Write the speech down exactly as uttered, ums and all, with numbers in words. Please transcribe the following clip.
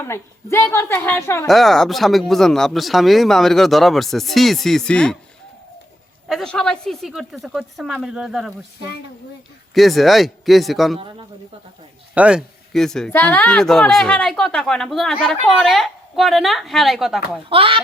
নাই, যে করছে হ্যাঁ সব। হ্যাঁ, আপনার স্বামীকে বুঝান, আপনার স্বামী মামির ঘরে ধরা পড়ছে। C C C. এই যে সবাই সিসি করতেছে, করতেছে মামির ঘরে ধরা পড়ছে। কে হয়েছে? এই কে হয়েছে কন? এই কে হয়েছে? কি- কি নিয়ে ধরা যারা করে পড়ছে? হেরাই কথা কয় না, বুঝো না? যারা করে করে না হেরাই কথা কয়। ও।